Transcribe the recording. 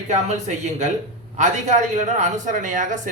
செய்யுங்கள். அதிகாரிகளுடன் அனுசரணையாக.